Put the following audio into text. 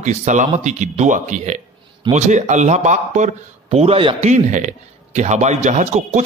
की सलामती की दुआ की है। मुझे अल्लाह पाक पर पूरा यकीन है कि हवाई जहाज को कुछ।